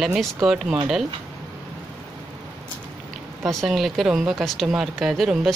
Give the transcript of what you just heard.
எல்லாமே skirt model. பசங்களுக்கு ரொம்ப கஷ்டமாக இருக்காது, ரொம்ப.